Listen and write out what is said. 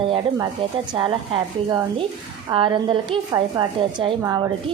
అయ్యాడు. మాకైతే చాలా హ్యాపీగా ఉంది. 600కి 540 వచ్చాయి మావాడికి.